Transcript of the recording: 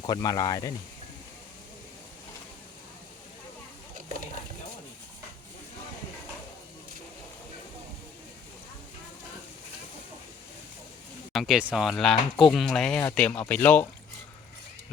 ຄົນມາຫຼາຍເດ້ນີ້. น้องเกสรล้างกุ้งแล้ว เตรียมเอาไปโละ